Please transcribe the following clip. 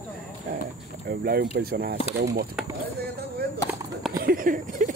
El Vlad es un personaje, será un monstruo. Parece que está jugando.